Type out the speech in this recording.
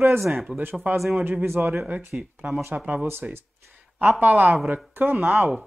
Por exemplo, deixa eu fazer uma divisória aqui para mostrar para vocês. A palavra canal,